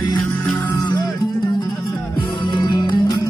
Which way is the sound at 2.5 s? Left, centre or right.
Left.